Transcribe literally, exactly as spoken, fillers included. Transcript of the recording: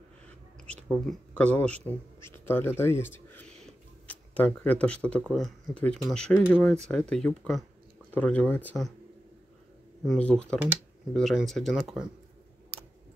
Чтобы казалось, что, что талия, да, есть. Так, это что такое? Это, видимо, на шею одевается, а это юбка, которая одевается ему с двух сторон. Без разницы, одинаковая.